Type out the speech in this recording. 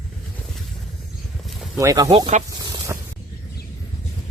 หน่วยกับหกครับ